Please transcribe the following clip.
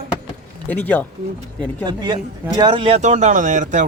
എനിക്കോ? എനിക്കോ? PR ഇല്ലാത്തതുകൊണ്ടാണോ നേരത്തെ?